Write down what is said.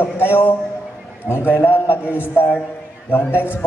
Kayo kung kailan mag-i-start yung text.